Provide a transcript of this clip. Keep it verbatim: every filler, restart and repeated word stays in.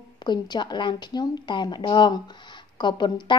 កញ្ចក់ឡានខ្ញុំតែម្ដង ក៏ប៉ុន្តែ។